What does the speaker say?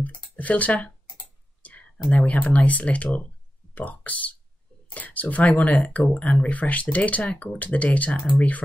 The filter, and there we have a nice little box. So if I want to go and refresh the data, go to the data and refresh.